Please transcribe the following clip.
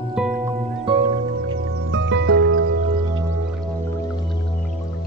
(no speech)